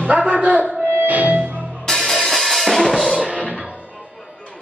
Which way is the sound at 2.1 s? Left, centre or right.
Centre.